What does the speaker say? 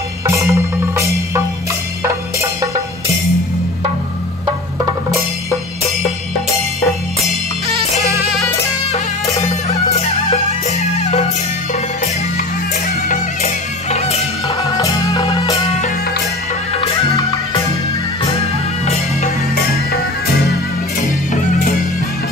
(no speech)